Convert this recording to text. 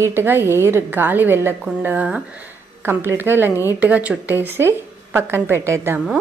నీట్గా ఎయిర్ గాలి వెళ్ళకుండా కంప్లీట్గా ఇలా నీట్గా చుట్టేసి పక్కన పెట్టేద్దాము.